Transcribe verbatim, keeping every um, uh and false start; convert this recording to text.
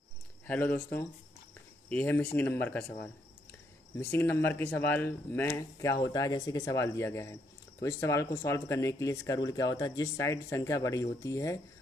Hello दोस्तों, ये है मिसिंग नंबर का सवाल। मिसिंग नंबर के सवाल में क्या होता है, जैसे कि सवाल दिया गया है तो इस सवाल को सॉल्व करने के लिए इसका रूल क्या होता है, जिस साइड संख्या बड़ी होती है।